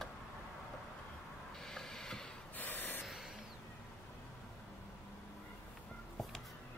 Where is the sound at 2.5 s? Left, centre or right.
Left.